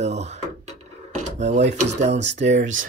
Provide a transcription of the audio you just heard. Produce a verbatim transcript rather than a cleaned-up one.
So my wife is downstairs.